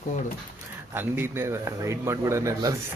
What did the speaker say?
ಅಂಗಡಿನೇ ride ಮಾಡ್ಬಿಡೋಣ ಎಲ್ಲ.